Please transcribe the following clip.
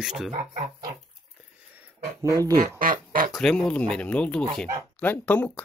Düştü. Ne oldu? Krem oğlum benim. Ne oldu bakayım? Lan pamuk.